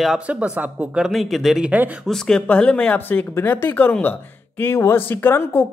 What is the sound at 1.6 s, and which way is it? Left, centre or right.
Speech, centre.